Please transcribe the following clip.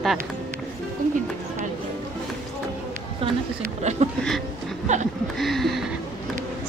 Kung hindi mahal. Sana sa sentral.